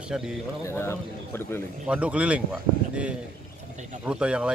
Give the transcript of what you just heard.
Di mana, Waduk Keliling. Waduk Keliling, Pak. Ini rute yang lain.